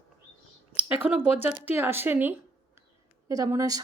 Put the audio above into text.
এখনও বরযাত্রী আসেনি, এরা মনে হয়।